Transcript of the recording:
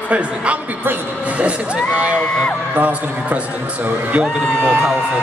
President. I'm be president. Listen to Niall. Niall's going to be president, so you're going to be more powerful.